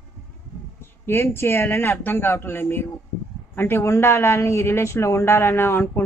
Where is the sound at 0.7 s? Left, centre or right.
Left.